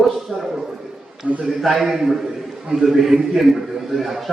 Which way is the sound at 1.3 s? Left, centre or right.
Right.